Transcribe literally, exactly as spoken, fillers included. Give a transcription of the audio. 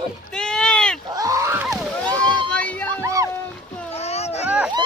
तीन।